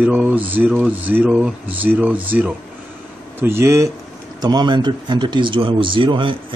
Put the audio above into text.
0 0 0 0 0। तो ये तमाम एंटिटीज़ जो हैं वो ज़ीरो हैं।